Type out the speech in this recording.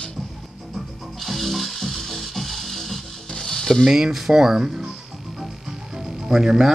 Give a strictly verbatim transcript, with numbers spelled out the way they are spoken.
The main form on your mat.